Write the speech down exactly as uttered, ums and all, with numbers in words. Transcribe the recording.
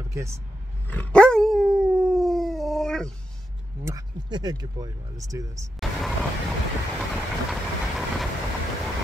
Have a kiss. Good boy. Right, let's do this.